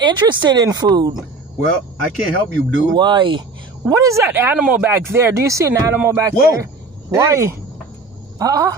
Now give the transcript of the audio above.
Interested in food. Well, I can't help you, dude. Why? What is that animal back there? Do you see an animal back there? Whoa. Why? Hey.